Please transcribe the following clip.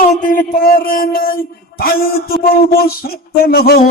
দিন পারে নাই, তাই তো বলবো সাবধান হও।